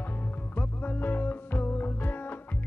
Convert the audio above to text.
Buffalo soldier.